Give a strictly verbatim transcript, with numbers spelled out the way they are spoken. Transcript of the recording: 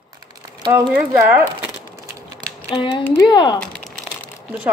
Oh, here's that. And yeah. The